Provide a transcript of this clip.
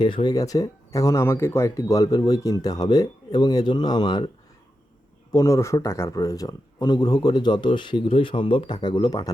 শেষ হয়ে গেছে। এখন আমাকে কয়েকটি গল্পের বই কিনতে হবে এবং এজন্য আমার 1500 টাকার প্রয়োজন। অনুগ্রহ করে যত শীঘ্রই সম্ভব টাকাগুলো পাঠান।